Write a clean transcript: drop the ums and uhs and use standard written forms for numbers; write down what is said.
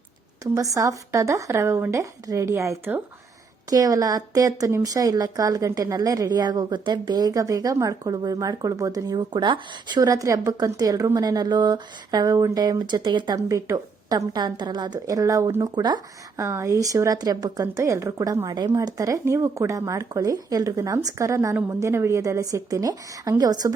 ತುಂಬ ಸಾಫ್ಟಾದ ರವೆ ಉಂಡೆ ರೆಡಿ ಆಯಿತು. ಕೇವಲ 10 ನಿಮಿಷ ಇಲ್ಲ ಕಾಲು ಗಂಟೆನಲ್ಲೇ ರೆಡಿ ಆಗೋಗುತ್ತೆ. ಬೇಗ ಬೇಗ ಮಾಡ್ಕೊಳ್ಬೋದು ನೀವು ಕೂಡ. ಶಿವರಾತ್ರಿ ಹಬ್ಬಕ್ಕಂತೂ ಎಲ್ಲರೂ ಮನೆಯಲ್ಲೂ ರವೆ ಉಂಡೆ ಜೊತೆಗೆ ತಂಬಿಟ್ಟು, ಟಮಟ ಅಂತಾರಲ್ಲ ಅದು ಎಲ್ಲವನ್ನು ಕೂಡ ಈ ಶಿವರಾತ್ರಿ ಹಬ್ಬಕ್ಕಂತೂ ಎಲ್ಲರೂ ಕೂಡ ಮಾಡೇ ಮಾಡ್ತಾರೆ. ನೀವು ಕೂಡ ಮಾಡ್ಕೊಳ್ಳಿ. ಎಲ್ರಿಗೂ ನಮಸ್ಕಾರ. ನಾನು ಮುಂದಿನ ವಿಡಿಯೋದಲ್ಲಿ ಸಿಗ್ತೀನಿ. ಹಂಗೆ ಹೊಸಬ್ರು.